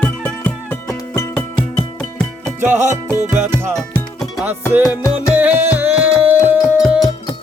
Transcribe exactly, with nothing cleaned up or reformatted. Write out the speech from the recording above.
যত ব্যথা আছে মনে।